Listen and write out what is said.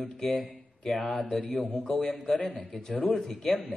કે આ દરિયો હું કહું એમ કરે ને? કે જરૂરથી, કેમ નહીં?